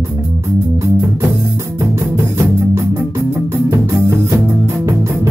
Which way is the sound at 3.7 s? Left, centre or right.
Right.